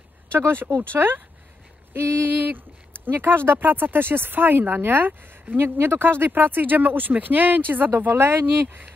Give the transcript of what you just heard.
Czegoś uczy i nie każda praca też jest fajna, nie? Nie do każdej pracy idziemy uśmiechnięci, zadowoleni.